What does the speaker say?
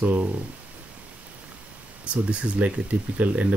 So this is like a typical